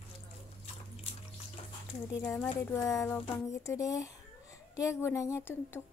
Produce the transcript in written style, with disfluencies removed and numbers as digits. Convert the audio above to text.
Tuh, di dalam ada dua lubang gitu deh. Dia gunanya tuh untuk